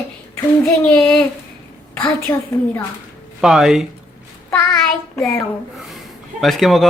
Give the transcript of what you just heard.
동생의 파티였습니다. Bye. Bye. 메롱. 맛있게 먹어.